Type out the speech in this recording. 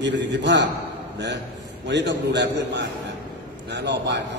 มีประสิทธิภาพนะวันนี้ต้องดูแลเพื่อนบ้านนะรอบบ้านเขา